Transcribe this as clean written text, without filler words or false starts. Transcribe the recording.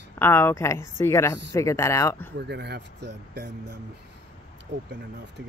Oh, okay. So you gotta have to figure that out. We're gonna have to bend them open enough to